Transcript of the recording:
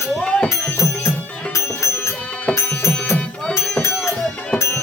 ஓடி வந்து.